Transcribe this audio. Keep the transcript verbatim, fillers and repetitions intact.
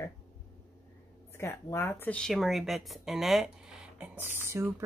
It's got lots of shimmery bits in it and super